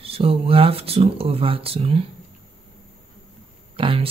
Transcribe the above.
So we have 2 over 2 times.